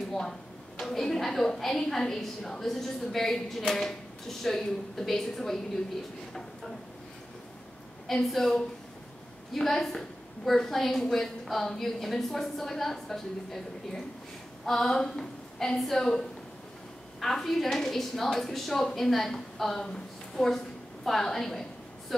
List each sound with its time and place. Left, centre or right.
0.1 s a woman's voice: centre
8.3 s a woman's voice: centre